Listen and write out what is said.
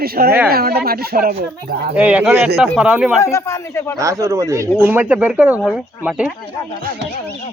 হ্যাঁ। মাটি সরাবো। এই এখন একটা সরাওনি মাটি। আছে ওর মধ্যে। উন্মাইতে বের করো ভাবে মাটি।